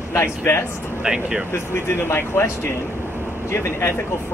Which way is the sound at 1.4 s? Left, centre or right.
Left.